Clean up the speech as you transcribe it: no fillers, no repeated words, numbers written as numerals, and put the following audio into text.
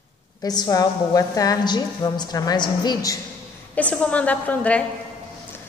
Pessoal, boa tarde. Vamos para mais um vídeo? Esse eu vou mandar pro André.